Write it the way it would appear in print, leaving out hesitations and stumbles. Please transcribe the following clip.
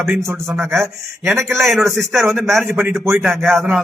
அப்படின்னு சொல்லிட்டு சொன்னாங்க. எனக்கு இல்ல, என்னோட சிஸ்டர் வந்து மேரேஜ் பண்ணிட்டு போயிட்டாங்க, அதனால.